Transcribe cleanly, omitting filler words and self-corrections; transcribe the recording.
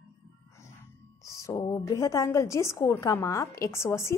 सो बृहत एंगल जिस कोण का माप 180